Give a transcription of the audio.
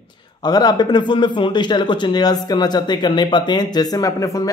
अगर आप अपने फोन में फॉन्ट स्टाइल को चेंज करना चाहते हैं, कर नहीं पाते हैं, जैसे मैं अपने फोन में।